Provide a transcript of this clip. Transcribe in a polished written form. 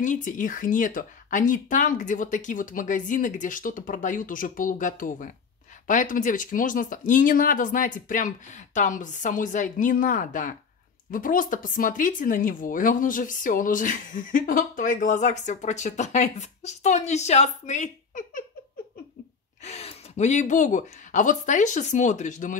Их нету. Они там, где вот такие вот магазины, где что-то продают уже полуготовые. Поэтому, девочки, можно... И не надо, знаете, прям там самой зайд, не надо. Вы просто посмотрите на него, и он уже все, он уже в твоих глазах все прочитает, что он несчастный. Ну, ей-богу. А вот стоишь и смотришь, думаешь,